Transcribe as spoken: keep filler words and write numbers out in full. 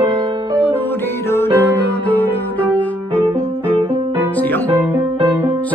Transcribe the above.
เสียง